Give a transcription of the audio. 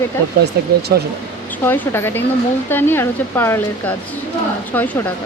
এটা প্রাইস থাকবে 600 টাকা। 600 টাকা। এটা কিন্তু মুলতানি আর হচ্ছে পার্লের কাজ, 600 টাকা।